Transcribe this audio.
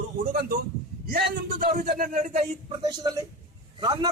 ಹುಡುಗಂದು. ಏನ್ ನಿಮ್ದು ದೌರ್ಜನ್ಯ ನಡೀತಾ ಈ ಪ್ರದೇಶದಲ್ಲಿ? ರಾಮನಗರ.